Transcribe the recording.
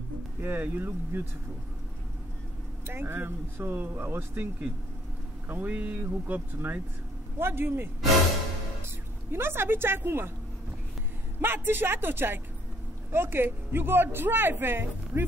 Yeah, you look beautiful. Thank you. So I was thinking, can we hook up tonight? What do you mean? You know sabi check woman? Ma teach you how to check. Okay, you go drive, eh?